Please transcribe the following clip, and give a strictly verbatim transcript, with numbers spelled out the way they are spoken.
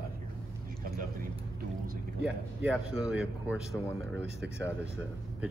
Here? Did you come up any duels that you Yeah, yeah, absolutely. Of course, the one that really sticks out is the